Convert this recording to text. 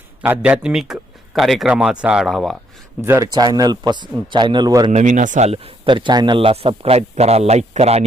आध्यात्मिक कार्यक्रमाचा आढावा. जर चॅनलवर नवीन असाल तर चॅनलला सबस्क्राईब करा, लाईक करा आणि